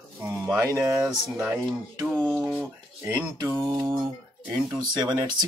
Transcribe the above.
Minus 92 into 7 8।